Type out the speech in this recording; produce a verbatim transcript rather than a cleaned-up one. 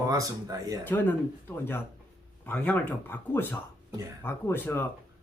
반갑습니다. 예. 저는 또 이제 방향을 좀 바꾸어서 예. 바꾸어서.